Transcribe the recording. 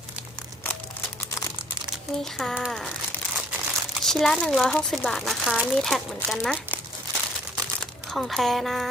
นี่ค่ะ ชิ้นละ 160 บาทนะคะ มีแท็กเหมือนกันนะ ของแท้นะ